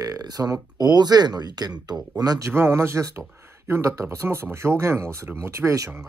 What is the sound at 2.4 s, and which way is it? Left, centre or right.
Speech, right.